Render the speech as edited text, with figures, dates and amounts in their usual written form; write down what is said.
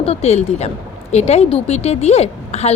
তেল দিলাম। এটাই দু পিঠে দিয়ে হালকা।